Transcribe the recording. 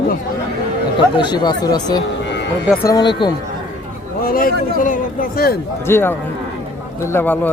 একটা দেশি বাছুর আছে। মুরব্বী, আসসালামু আলাইকুম। ওয়ালাইকুম সালাম, আপনি আছেন? জি, আলহামদুলিল্লাহ ভালো।